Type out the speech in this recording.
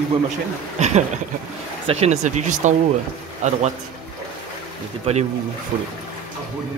À ma chaîne. Sa chaîne, elle s'affiche juste en haut, à droite. N'hésitez pas à aller vous follow.